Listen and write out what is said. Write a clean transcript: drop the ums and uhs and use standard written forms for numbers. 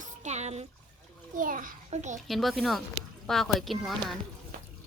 Yeah. Okay. เห็นบ่พี่น้องปลาข่อยกินหัวอาหาร